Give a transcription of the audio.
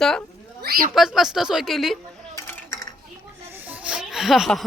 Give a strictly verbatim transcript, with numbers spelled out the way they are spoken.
खूपच मस्त सोय केली.